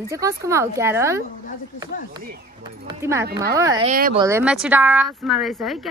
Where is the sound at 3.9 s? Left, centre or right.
Right.